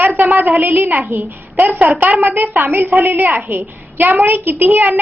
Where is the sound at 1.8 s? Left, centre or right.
Right.